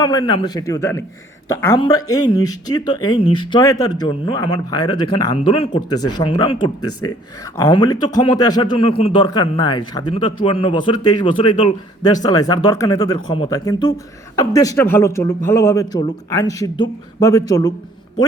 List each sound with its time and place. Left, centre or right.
0.0 s speech: centre